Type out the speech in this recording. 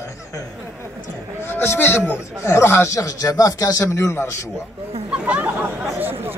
Asmi temmut, ruḥeɣ ɣer ccix lǧameɛ, fkiɣ-as amelyun n rrecwa.